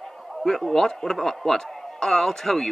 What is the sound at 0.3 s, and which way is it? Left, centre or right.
A man's voice, centre.